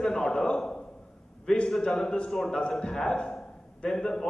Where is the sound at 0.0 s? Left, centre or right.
Centre.